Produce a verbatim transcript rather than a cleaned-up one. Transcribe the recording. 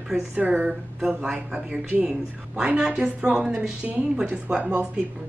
Preserve the life of your jeans. Why not just throw them in the machine, which is what most people